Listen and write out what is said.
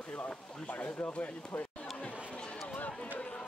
你全社会。